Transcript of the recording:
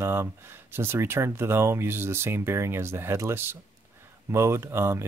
Since the return to the home uses the same bearing as the headless mode,